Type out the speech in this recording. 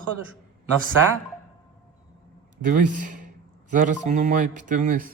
Ходиш? На все? Дивись, зараз воно має піти вниз.